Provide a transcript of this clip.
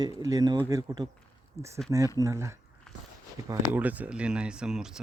लेणं वगैरे कुठं दिसत नाही आपणाला. हे पहा, एवढंच लेणं आहे समोरचं.